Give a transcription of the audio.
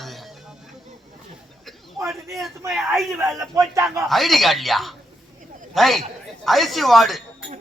உடனே ஐடி வேலை போயிட்டாங்க. ஐடி கார்டுலையா? டேய், ஐசி வார்டு.